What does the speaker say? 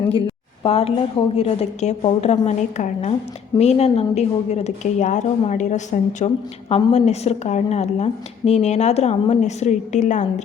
ನನಗಿಲ್ಲ. ಪಾರ್ಲರ್ ಹೋಗಿರೋದಕ್ಕೆ ಪೌಡ್ರಮ್ಮನೇ ಕಾರಣ. ಮೀನನ ಅಂಗಡಿ ಹೋಗಿರೋದಕ್ಕೆ ಯಾರೋ ಮಾಡಿರೋ ಸಂಚು. ಅಮ್ಮನ ಹೆಸರು ಕಾರಣ ಅಲ್ಲ. ನೀನೇನಾದರೂ ಅಮ್ಮನ ಹೆಸರು ಇಟ್ಟಿಲ್ಲ ಅಂದರೆ.